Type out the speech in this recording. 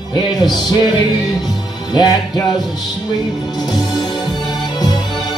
In a city that doesn't sleep.